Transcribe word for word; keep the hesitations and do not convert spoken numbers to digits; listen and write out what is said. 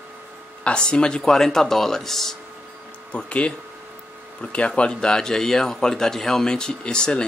Acima de quarenta dólares. Por quê? Porque a qualidade aí é uma qualidade realmente excelente.